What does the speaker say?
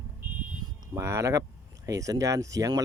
มาแล้วครับ ให้สัญญาณเสียงมา